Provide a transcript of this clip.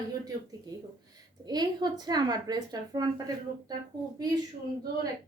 YouTube থেকেই হোক। তো এই হচ্ছে আমার ড্রেসটার ফ্রন্ট পার্টের লুকটা, খুবই সুন্দর।